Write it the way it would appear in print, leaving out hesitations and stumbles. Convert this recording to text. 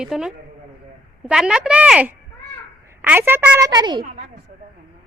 তো না জান্নাত রে, আইসা তাড়াতাড়ি।